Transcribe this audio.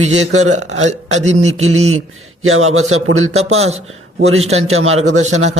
विजयकर आदींनी केली. याबाबतचा पुढील तपास वरिष्ठांच्या मार्गदर्शनाखाली.